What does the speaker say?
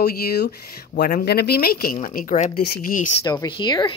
You what I'm going to be making. Let me grab this yeast over here.